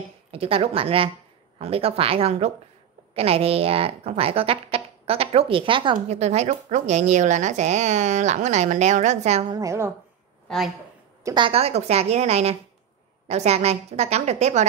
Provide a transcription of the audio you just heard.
Chúng ta rút mạnh ra, không biết có phải không, rút cái này thì không phải có cách rút gì khác không, nhưng tôi thấy rút vậy nhiều là nó sẽ lỏng cái này, mình đeo rất sao không hiểu luôn. Rồi chúng ta có cái cục sạc như thế này nè, đầu sạc này chúng ta cắm trực tiếp vào.